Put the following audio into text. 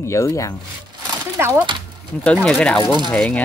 Dữ dằn. Cứng đầu á. Cứng như cái đầu của con Thiện vậy.